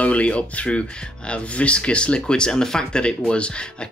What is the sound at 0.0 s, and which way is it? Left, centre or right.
Speech, left.